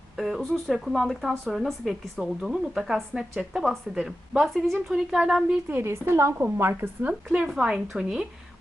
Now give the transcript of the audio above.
Uzun süre kullandıktan sonra nasıl bir etkisi olduğunu mutlaka Snapchat'te bahsederim. Bahsedeceğim toniklerden bir diğeri ise Lancome markasının Clarifying Toniği.